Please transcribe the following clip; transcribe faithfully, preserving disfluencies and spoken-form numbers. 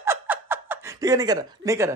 ठीक है, नहीं कर रहा, नहीं कर रहा।